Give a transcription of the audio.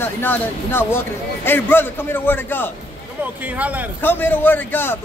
You're not walking. Hey, brother, come here to the word of God. Come on, King, holla at us. Come here to the word of God, bro.